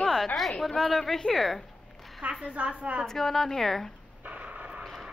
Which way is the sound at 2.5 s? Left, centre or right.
Right.